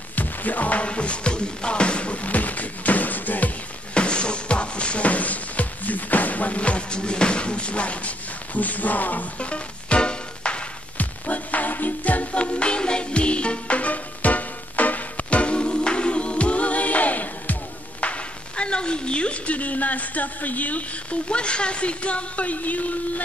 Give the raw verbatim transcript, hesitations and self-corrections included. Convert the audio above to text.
You're always putting off what we could do today. Soap opera says you've got one life to live. Who's right? Who's wrong? What have you done for me lately? Ooh, yeah. I know he used to do nice stuff for you, but what has he done for you lately?